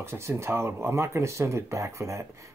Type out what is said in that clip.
That's intolerable. I'm not going to send it back for that.